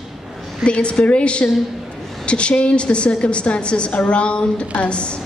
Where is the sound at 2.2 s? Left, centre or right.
Left.